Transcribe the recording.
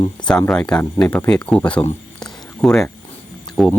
3 รายการในประเภทคู่ผสม คู่แรก โอ